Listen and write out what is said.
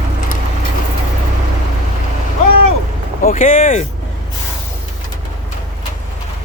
โอเค.